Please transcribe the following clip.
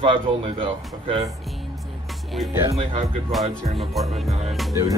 Vibes only though, okay? We only have good vibes here in apartment 9.